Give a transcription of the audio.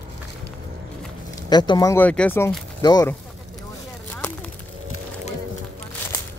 ¿Estos mangos de qué son? De oro.